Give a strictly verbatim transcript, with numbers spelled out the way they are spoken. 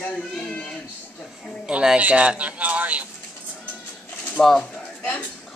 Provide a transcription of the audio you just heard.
And I got Mom.